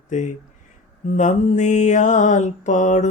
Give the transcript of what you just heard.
നന്ദിയാൽ പാടും.